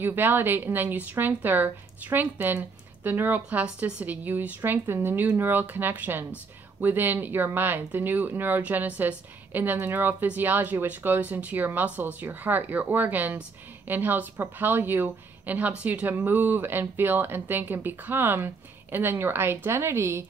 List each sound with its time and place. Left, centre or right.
0.0 s speech: right